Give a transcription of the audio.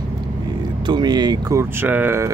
I tu mi, kurczę,